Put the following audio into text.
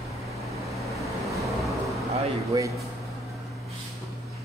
Ay, güey.